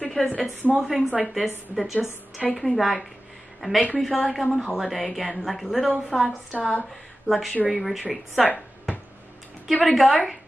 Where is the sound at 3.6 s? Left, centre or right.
Centre.